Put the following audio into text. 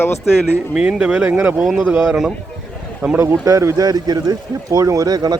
അവസ്ഥയിൽ മീനിന്റെ വില എങ്ങനെ പോകുന്നത് കാരണം നമ്മുടെ കൂട്ടുകാർ വിചാരിക്കരുത് എപ്പോഴും ഒരേ കണക്ക്.